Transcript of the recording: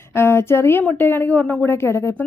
ചെറിയ മുട്ടയാണെങ്കിൽ ഒരെണ്ണം കൂടെയൊക്കെ എടുക്കാം. ഇപ്പം.